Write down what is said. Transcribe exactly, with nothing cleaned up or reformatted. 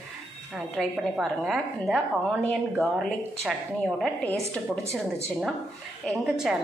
Try பண்ணி பாருங்கள். இந்த ஆனியன் கார்லிக் சட்னியோட டேஸ்ட்டு பிடிச்சிருந்துச்சுன்னா எங்கள் சேனல்.